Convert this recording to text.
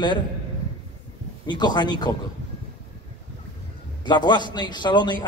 Hitler nie kocha nikogo. Dla własnej szalonej